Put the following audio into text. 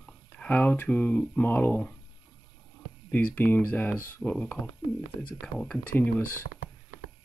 How to model these beams as what we call, it's called continuous.